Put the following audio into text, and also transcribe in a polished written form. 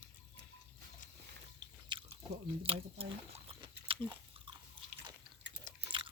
เพราะมันจะไปก็ไป